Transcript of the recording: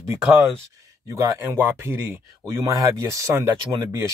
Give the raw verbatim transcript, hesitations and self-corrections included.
Because you got N Y P D, or you might have your son that you wanna be a